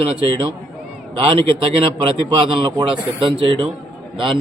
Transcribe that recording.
చేయడం, దానికి తగిన ప్రతిపాదనలు కూడా సిద్ధం చేయడం, దాన్ని.